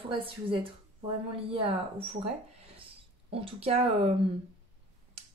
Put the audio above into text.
Forêt si vous êtes vraiment lié aux forêts. En tout cas,